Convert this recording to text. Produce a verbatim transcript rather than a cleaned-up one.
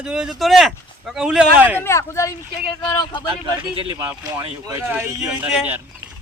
જોડે જતો રે કાકા, હું લેવા આવે? તમે આખો દાડી કે કે કરો, ખબર નહીં પડતી. કેટલી પણ પોણી ઉકાઈ ગયું આઈ ગયું છે. અંદર યાર.